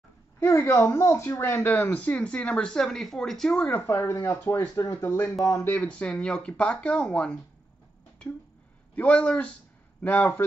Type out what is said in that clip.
Here we go, multi-random CNC number 7042. We're going to fire everything off twice, starting with the Lindbom, Davidson, Jokipakka. 1, 2. The Oilers. Now for